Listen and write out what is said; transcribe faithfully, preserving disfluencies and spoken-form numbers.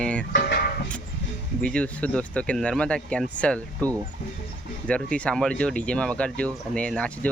બીજું શું દોસ્તો, કે નર્મદા કેન્સલ ટુ જરૂરથી સાંભળજો, ડીજેમાં વગાડજો અને નાચજો.